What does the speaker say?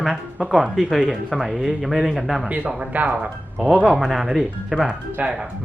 ไหมเมื่อก่อนพี่เคยเห็นสมัยยังไม่ได้เล่นกันดั้มอ่ะ ปี 2009 ครับ โอ้ก็ออกมานานแล้วดิใช่ป่ะ ใช่ครับ